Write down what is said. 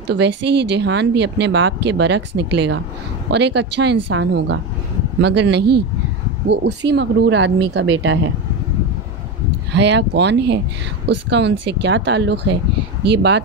तो वैसे ही जेहान भी अपने बाप के बरक्स निकलेगा और एक अच्छा इंसान होगा। मगर नहीं, वो उसी मगरूर आदमी का बेटा है। हया कौन है, उसका उनसे क्या ताल्लुक़ है, ये बात।